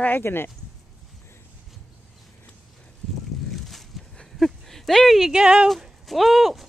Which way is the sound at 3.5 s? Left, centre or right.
Centre.